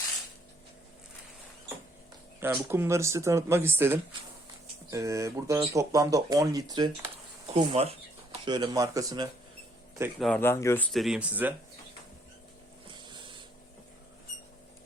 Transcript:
Yani bu kumları size tanıtmak istedim. Burada toplamda 10 litre kum var. Şöyle markasını tekrardan göstereyim size.